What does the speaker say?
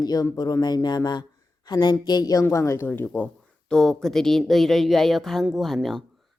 연보로 말미암아 하나님께 영광을 돌리고 또 그들이 너희를 위하여 간구하며.